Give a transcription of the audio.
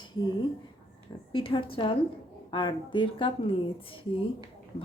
পিঠার চাল আর 1.5 কাপ নিয়েছি।